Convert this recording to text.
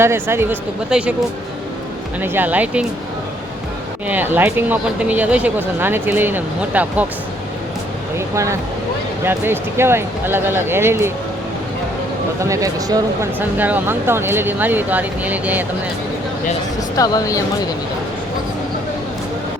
વધારે સારી વસ્તુ બતાવી શકું. અને જ્યાં લાઇટિંગમાં પણ તમે જ્યાં જોઈ શકો છો, નાનેથી લઈને મોટા ફોક્સ, તો એ પણ જ્યાં બેસ્ટ કહેવાય. અલગ અલગ એલઈડી. તો તમે કંઈક શોરૂમ પણ શણગારવા માંગતા હો ને એલઈડી મારવી, તો આ રીતની એલઈડી અહીંયા તમને જ્યારે સસ્તા ભાવે અહીંયા મળી રહે મિત્રો.